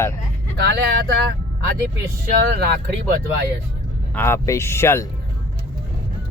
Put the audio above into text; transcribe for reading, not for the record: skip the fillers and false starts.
કાલે આયા હતા, આજે સ્પેશિયલ રાખડી બધવા આવ્યા છે. હા, સ્પેશિયલ.